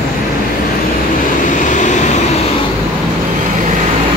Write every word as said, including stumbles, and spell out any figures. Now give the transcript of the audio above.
(no speech)